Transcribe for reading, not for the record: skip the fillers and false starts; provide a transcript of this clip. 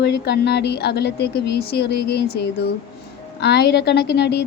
കണ്ണാടി അകലത്തേക്ക് വീശിയെറിയുകയും ചെയ്തു. ആയിരക്കണക്കിനടി.